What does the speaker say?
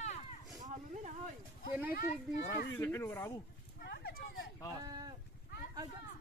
Can I take these to see? Waraabihiida xinu waraabuhu. I got.